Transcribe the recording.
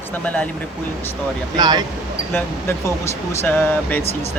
Na malalim rin po yung istorya. Pero Like? Nag-focus po sa bed scenes.